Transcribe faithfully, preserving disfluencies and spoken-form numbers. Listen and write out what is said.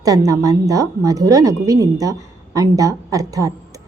ತನ್ನ ಮಂದ ಮಧುರ ನಗುವಿನಿಂದ ಅಂಡ ಅರ್ಥಾತ್.